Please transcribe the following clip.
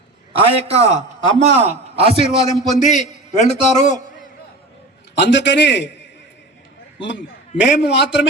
ఆ యొక్క అమ్మ ఆశీర్వాదం పొంది వెళుతారు. అందుకని మేము మాత్రమే.